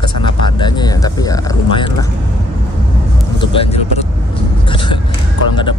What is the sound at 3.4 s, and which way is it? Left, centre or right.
Speech, centre.